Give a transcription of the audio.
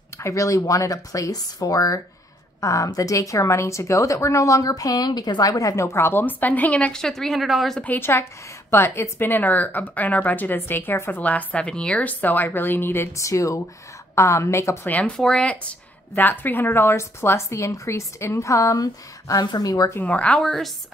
I really wanted a place for the daycare money to go that we're no longer paying, because I would have no problem spending an extra $300 a paycheck, but it's been in our budget as daycare for the last 7 years. So I really needed to make a plan for it. That $300 plus the increased income for me working more hours.